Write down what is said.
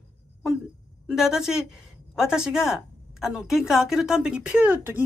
ほんで、私が、玄関開けるたんびにピューッと。